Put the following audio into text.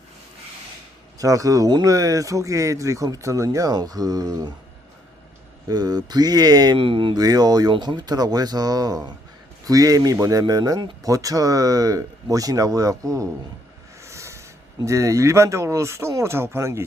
자, 오늘 소개해드릴 컴퓨터는요, VM웨어용 컴퓨터라고 해서, VM이 뭐냐면은 virtual machine이라고 해갖고, 이제 일반적으로 수동으로 작업하는 게